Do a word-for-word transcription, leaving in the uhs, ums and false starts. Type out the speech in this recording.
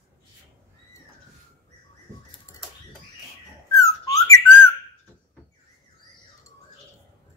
(no speech)